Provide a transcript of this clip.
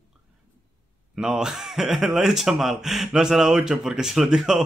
No, lo he hecho mal. No será 8 porque si lo digo.